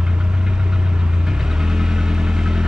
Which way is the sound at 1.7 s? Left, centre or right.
Centre.